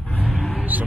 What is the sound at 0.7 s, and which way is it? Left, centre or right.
Speech, right.